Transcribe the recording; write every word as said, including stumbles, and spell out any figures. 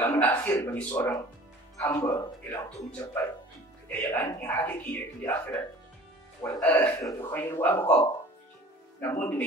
Akhir bagi seorang hamba ialah untuk mencapai kejayaan yang hakiki, iaitu di akhirat. Wal akhiratu khairu wa abqa. Namun.